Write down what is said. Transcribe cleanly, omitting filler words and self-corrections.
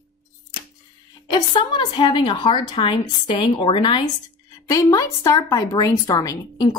If someone is having a hard time staying organized, they might start by brainstorming.